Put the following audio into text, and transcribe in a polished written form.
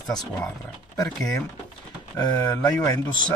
Squadra, perché la Juventus.